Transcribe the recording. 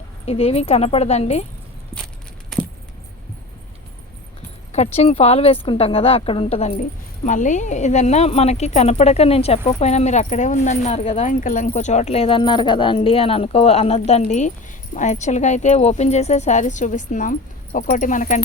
ఇదేమి కనపడదండి. కట్చింగ్ ఫాల్ వేసుకుంటాం కదా, అక్కడ ఉంటుందండి. మళ్ళీ ఏదన్నా మనకి కనపడక నేను చెప్పకపోయినా మీరు అక్కడే ఉందన్నారు కదా, ఇంకా ఇంకో చోట లేదన్నారు కదా అండి అని అనొద్దండి. యాక్చువల్గా అయితే ఓపెన్ చేసే శారీస్ చూపిస్తున్నాం. ఒక్కోటి మనకంటే.